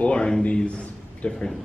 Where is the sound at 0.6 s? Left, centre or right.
Left.